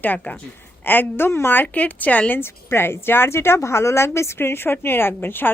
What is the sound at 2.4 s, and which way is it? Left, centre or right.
A woman's voice, left.